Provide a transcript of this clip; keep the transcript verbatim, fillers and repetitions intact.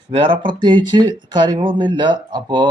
വേറെ പ്രത്യേകിച്ച് കാര്യങ്ങളൊന്നുമില്ല. അപ്പോൾ.